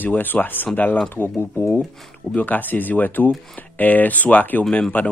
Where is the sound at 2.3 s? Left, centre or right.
Left.